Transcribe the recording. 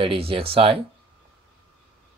That is xi.